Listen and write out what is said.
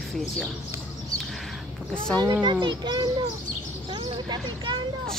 Porque son...